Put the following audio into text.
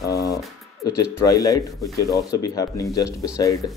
which is Trilight, which will also be happening just beside